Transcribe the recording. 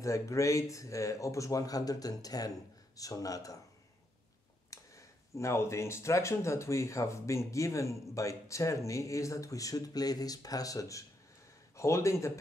The great Opus 110 Sonata. Now, the instruction that we have been given by Czerny is that we should play this passage holding the